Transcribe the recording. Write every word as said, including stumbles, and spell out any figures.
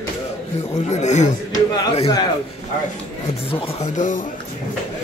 ولا العيون العيون هاد الزقاق هذا.